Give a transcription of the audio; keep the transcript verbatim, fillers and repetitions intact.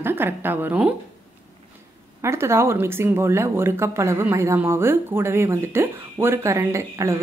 தான் கரெக்டாக வரும். அடுத்ததாக ஒரு மிக்சிங் பவுலில் ஒரு கப் அளவு மைதா மாவு, கூடவே வந்துட்டு ஒரு கரண்டை அளவு.